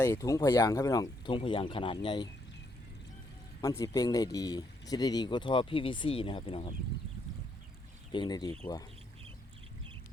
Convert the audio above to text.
ใส่ถุงพยางครับพี่น้องถุงพยางขนาดใหญ่ มันสิเปล่งได้ดีสิได้ดีกว่าท่อ PVC นะครับพี่น้องครับ เปล่งได้ดีกว่า